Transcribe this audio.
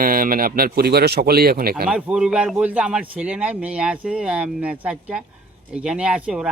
মানে আপনার পরিবারের সকলেই এখন এখানে? আমার পরিবার বলতে আমার ছেলে নাই, মেয়ে আছে চারটা, এখানে আছে ওরা।